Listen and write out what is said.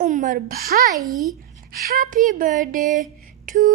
Umar Bhai, happy birthday to.